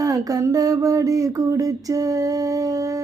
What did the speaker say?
கண்டபடி குடிச்ச.